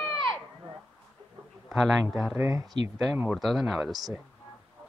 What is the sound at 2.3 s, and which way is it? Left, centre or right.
Speech, right.